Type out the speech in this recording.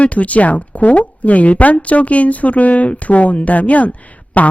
두지 않고 그냥 일반적인 수를 두어 온다면.